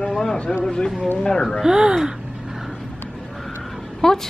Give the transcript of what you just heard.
Hell, there's even a ladder right there. What?